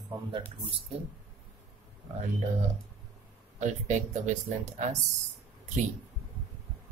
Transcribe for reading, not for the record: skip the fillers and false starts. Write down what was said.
From the true scale, and I'll take the base length as 3.